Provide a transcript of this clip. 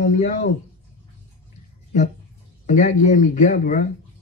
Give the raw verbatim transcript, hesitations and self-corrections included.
Yo. Yo, that gave me good, bro.